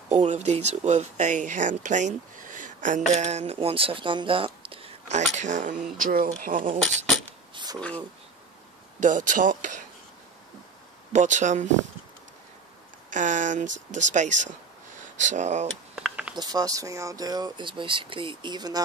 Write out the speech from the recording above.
All of these with a handplane, and then once I've done that, I can drill holes through the top, bottom, and the spacer. So the first thing I'll do is basically even